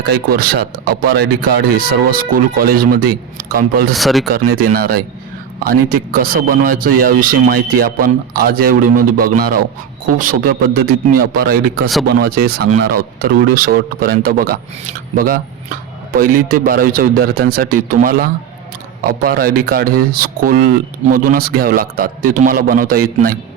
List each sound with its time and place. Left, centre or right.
0.1 s speech: right
3.9 s speech: centre
4.3 s speech: right